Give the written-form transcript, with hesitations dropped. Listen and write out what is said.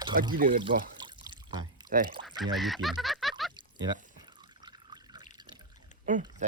ปลากีเดือดบ่ ตาย ใช่ เนี่ยอยู่ตีนนี่ละ ใส